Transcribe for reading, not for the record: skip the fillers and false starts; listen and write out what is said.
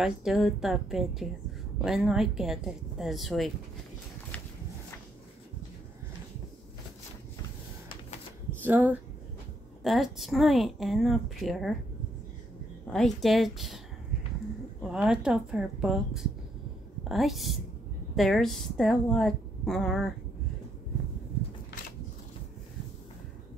I do the video when I get it this week. So that's my Annapure. I did a lot of her books. There's still a lot more.